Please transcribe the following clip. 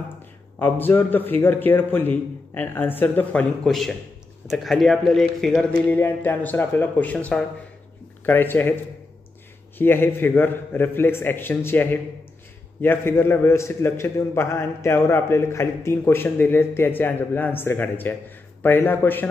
Observe the figure carefully and answer the following question. आता खाली आपल्याला एक फिगर दिलेली आहे आणि त्यानुसार आपल्याला क्वेश्चन सॉल्व करायचे आहेत. ही आहे फिगर, रिफ्लेक्स ॲक्शनची आहे. या फिगरला व्यवस्थित लक्ष देऊन पहा आणि त्यावर आपल्याला खाली तीन क्वेश्चन दिले आहेत, त्याचे आपल्याला आन्सर काढायचे आहे. पहिला क्वेश्चन.